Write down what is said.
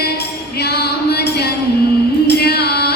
Ramachandra.